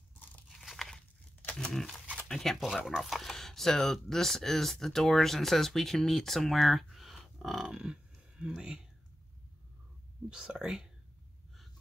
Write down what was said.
I can't pull that one off. So this is the doors and it says we can meet somewhere. I'm sorry.